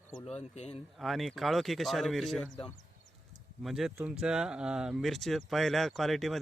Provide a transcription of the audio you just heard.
फुलं आणि ते. आणि काळोखी कशी आली मिरची? एकदम. म्हणजे तुमच्या मिरची पहिल्या क्वालिटीमध्ये.